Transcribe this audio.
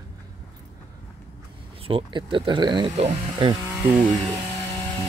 So, este terrenito es tuyo.